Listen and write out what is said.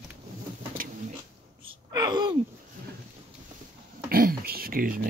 Excuse me.